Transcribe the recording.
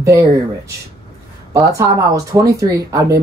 Very rich. By the time I was 23, I made